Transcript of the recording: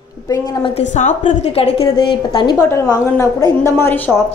இப்போ இங்கே நமக்கு சாப்பிட்றதுக்கு கிடைக்கிறது, இப்போ தண்ணி பாட்டில் வாங்கணுன்னா கூட இந்த மாதிரி ஷாப்.